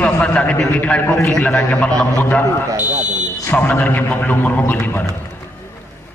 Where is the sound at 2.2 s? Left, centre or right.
Left.